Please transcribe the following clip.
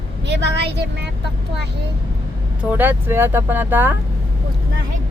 हे बघा, इथे मॅप बघतो आहे. थोड्याच वेळात आपण आता पोचणार आहे.